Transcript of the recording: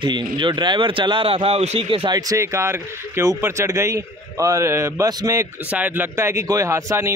थी। जो ड्राइवर चला रहा था उसी के साइड से कार के ऊपर चढ़ गई और बस में शायद लगता है कि कोई हादसा नहीं।